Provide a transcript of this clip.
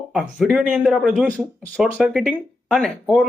આ વિડીયોની અંદર આપણે જોઈશું શોર્ટ સર્કિટિંગ અને.